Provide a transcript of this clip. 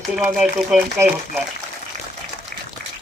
आशीर्वाद आहे तोपर्यंत काही होत नाही.